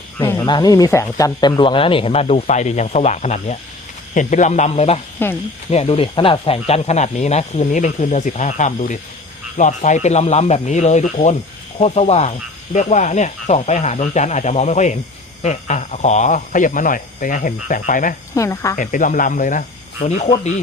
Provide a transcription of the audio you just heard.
นี่เห็นไหมนี่มีแสงจันทร์เต็มดวงแล้วนะนี่เห็นไหมดูไฟดิยังสว่างขนาดเนี้ย เห็นเป็นลำๆเลยปะ เห็น เนี่ยดูดิขนาดแสงจันทร์ขนาดนี้นะคืนนี้เป็นคืนเดือน15ค่ำดูดิหลอดไฟเป็นลำๆแบบนี้เลยทุกคนโคตรสว่าง เรียกว่าเนี่ยส่องไปหาดวงจันทร์อาจจะมองไม่ค่อยเห็นเนี่ยอ่ะขอขยับมาหน่อยเป็นไงเห็นแสงไฟไหม เห็นค่ะ เห็นเป็นลำๆเลยนะตัวนี้โคตรดี